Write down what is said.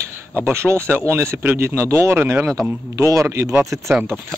Обошелся он, если переводить на доллары, наверное, там доллар и 20 центов.